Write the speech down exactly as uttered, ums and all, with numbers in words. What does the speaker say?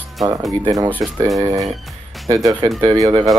Nada, aquí tenemos este detergente biodegradable.